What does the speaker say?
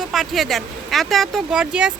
পাঠিয়ে দেন। এত এত গর্জিয়াস।